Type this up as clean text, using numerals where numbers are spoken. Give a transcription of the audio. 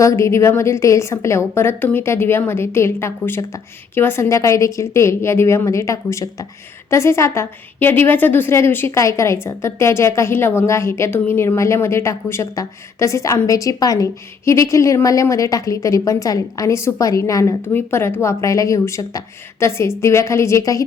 अगदी दिव्यामधील तेल संपल्यावर परत तुम्ही त्या दिव्यामध्ये तेल टाकू शकता किंवा संध्याकाळी देखील तेल या दिव्यामध्ये टाकू शकता. तसेच आता या दिव्याचं दुसऱ्या दिवशी काय करायचं, तर त्या ज्या काही लवंगा आहेत त्या तुम्ही निर्माल्यामध्ये टाकू शकता. तसेच आंब्याची पाने ही देखील निर्माल्यामध्ये टाकली तरी पण चालेल आणि सुपारी नाणं तुम्ही परत वापरायला घेऊ शकता. तसेच दिव्याखाली जे काही